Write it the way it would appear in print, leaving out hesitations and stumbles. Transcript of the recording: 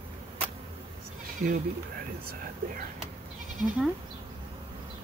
So she'll be right inside there. Mm-hmm.